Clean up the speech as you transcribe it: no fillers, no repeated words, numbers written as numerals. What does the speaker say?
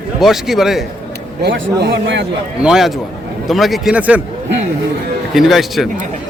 বয়স কি বারে? নয়া জোয়ান। তোমরা কি কিনেছেন? কিনবে আসছেন?